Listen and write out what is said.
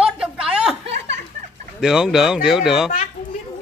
Được không? Được không? Được không? Được không?